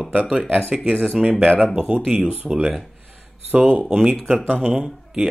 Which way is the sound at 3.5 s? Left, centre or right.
Right.